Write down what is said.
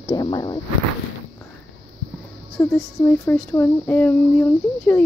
Day of my life. So this is my first one. The only thing that's really